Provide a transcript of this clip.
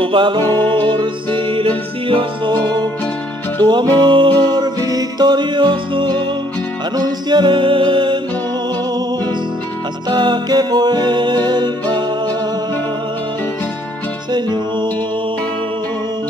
Valor silencioso, tu amor victorioso anunciaremos hasta que vuelvas, Señor.